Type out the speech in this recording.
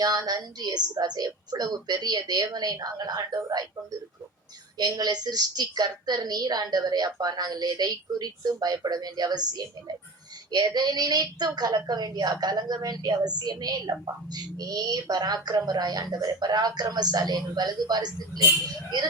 நன்றி இயேசுராஜா. எவ்வளவு பெரிய தேவனை நாங்கள் ஆண்டவராய் கொண்டிருக்கிறோம். எங்களை சிருஷ்டி கர்த்தர் நீர் ஆண்டவரே அப்பா. நாங்கள் எதை குறித்தும் பயப்பட வேண்டிய அவசியம் இல்லை. எதை நினைத்தும் கலங்க வேண்டிய அவசியமே இல்லப்பா. நீ பராக்கிரமராய் ஆண்டவரே, பராக்கிரமசாலி, எங்கள் வலது பாரிசத்திலே.